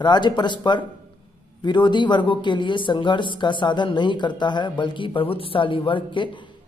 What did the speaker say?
राज्य परस्पर विरोधी वर्गों के लिए संघर्ष का साधन नहीं करता है, बल्कि प्रभुत्वशाली वर्ग के।